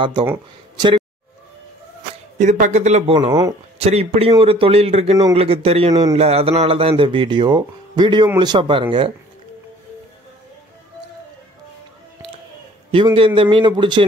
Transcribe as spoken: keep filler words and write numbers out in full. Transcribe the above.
பார்த்தோம். சரி, இது பக்கத்தில் போனோம். சரி, இப்படியும் ஒரு தொழில் இருக்குன்னு உங்களுக்கு தெரியணும் இல்லை, அதனால தான் இந்த வீடியோ. வீடியோ முழுசாக பாருங்கள். இவங்க இந்த மீனை பிடிச்சி.